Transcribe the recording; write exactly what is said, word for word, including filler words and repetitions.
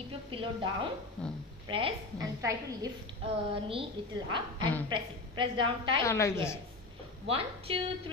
Keep your pillow down, Mm. press and try to lift uh, knee little up and Mm. press it. Press down tight. Ah, like this. Yes. One, two, three.